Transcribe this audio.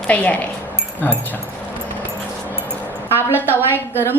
तयार आहे. हा आपला तवा एक गरम.